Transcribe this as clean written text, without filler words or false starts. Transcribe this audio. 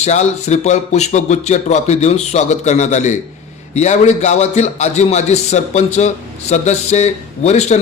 शाल, श्रीफळ, पुष्पगुच्छ, ट्रॉफी देऊन स्वागत करण्यात आले. यावेळी गावातील आजी माजी सरपंच, सदस्य, वरिष्ठ.